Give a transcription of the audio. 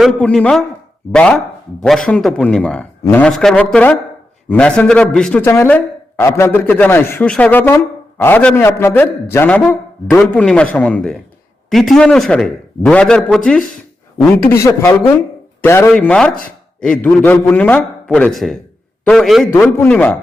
দোল পূর্ণিমা বা বসন্ত পূর্ণিমা। নমস্কার ভক্তরা, মেসেঞ্জার অফ বিষ্ণু চ্যানেলে আপনাদেরকে জানাই সুস্বাগতম। আজ আমি আপনাদের জানাবো দোল পূর্ণিমা সম্বন্ধে। তিথি অনুসারে 2025 29শে ফাল্গুন 13ই মার্চ এই দোল পূর্ণিমা পড়েছে। তো এই দোল পূর্ণিমা।